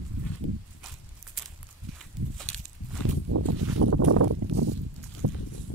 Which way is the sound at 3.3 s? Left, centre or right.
Right.